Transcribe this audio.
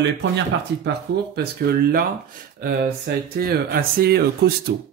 Les premières parties de parcours, parce que là, ça a été assez costaud.